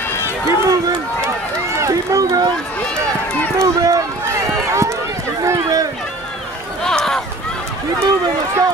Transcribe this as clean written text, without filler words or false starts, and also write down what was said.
Keep moving. Keep moving. Keep moving. Keep moving. Keep moving. Let's go.